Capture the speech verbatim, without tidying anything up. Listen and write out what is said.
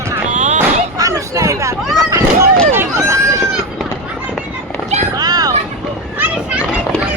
মানুষ না এবার। Wow.